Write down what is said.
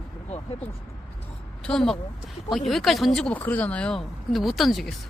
뭔가 해보고 싶어. 저는 막 여기까지 던지고 막 그러잖아요. 근데 못 던지겠어.